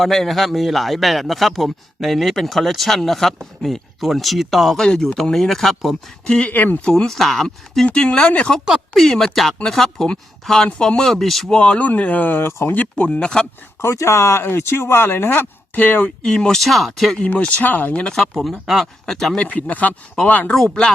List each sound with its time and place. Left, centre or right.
0.0 s a man's voice: centre
6.5 s speech: left
6.8 s a man's voice: centre
8.9 s a man's voice: centre; by 12.7 s left
12.7 s speech: left
13.8 s speech: left
16.2 s a man's voice: centre
17.2 s a man's voice: left; by 19.4 s centre
19.4 s speech: left
20.5 s a man's voice: centre